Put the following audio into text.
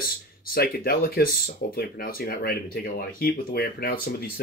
Psychedelicus. Hopefully I'm pronouncing that right. I've been taking a lot of heat with the way I pronounce some of these